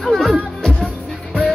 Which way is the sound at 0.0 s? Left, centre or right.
Centre.